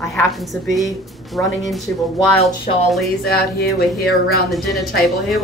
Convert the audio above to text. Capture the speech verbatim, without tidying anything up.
I happen to be running into a wild Charlize out here. We're here around the dinner table here.